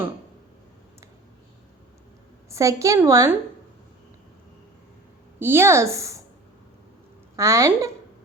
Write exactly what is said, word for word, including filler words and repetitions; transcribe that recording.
Second one, ears and.